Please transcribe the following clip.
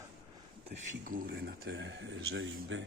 Te figury, na te rzeźby.